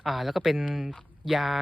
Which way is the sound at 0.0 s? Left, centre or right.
Centre.